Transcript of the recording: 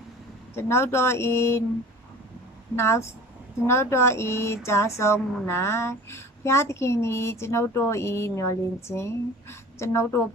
ကျွန်ုပ်တို့၏နောက် ကျွန်ုပ်တို့၏ကျဆုံးမှု၌ ဘုရားသခင်သည် ကျွန်ုပ်တို့၏မျှော်လင့်ခြင်း၊ ကျွန်ုပ်တို့